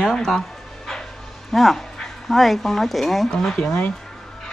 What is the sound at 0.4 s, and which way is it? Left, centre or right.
Dog, centre.